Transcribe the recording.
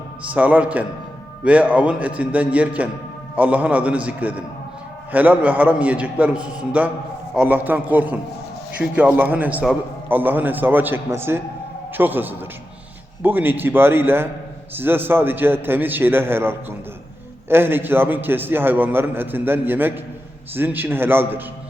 Salarken veya avın etinden yerken Allah'ın adını zikredin. Helal ve haram yiyecekler hususunda Allah'tan korkun. Çünkü Allah'ın hesaba çekmesi çok hızlıdır. Bugün itibariyle size sadece temiz şeyler helal kılındı. Ehli kitabın kestiği hayvanların etinden yemek sizin için helaldir.